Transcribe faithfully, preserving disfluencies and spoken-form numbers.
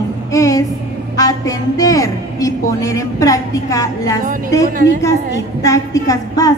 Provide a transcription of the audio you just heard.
Es atender y poner en práctica las técnicas y tácticas básicas.